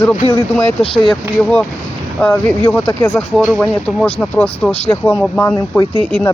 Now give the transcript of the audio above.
Зробили, думаєте, що як в його таке захворювання, то можна просто шляхом обманним пойти і на.